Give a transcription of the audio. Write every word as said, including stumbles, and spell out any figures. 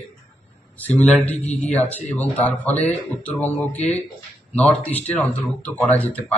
Similarity কী কী আছে এবং তার ফলে উত্তরবঙ্গকে নর্থ ইস্টের অন্তর্ভুক্ত করা যেতে পারে।